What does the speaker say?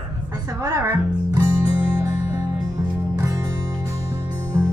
I said, whatever.